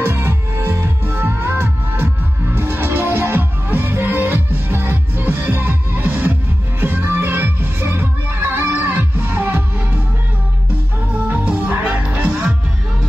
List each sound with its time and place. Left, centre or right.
0.0 s music: right
11.2 s music: right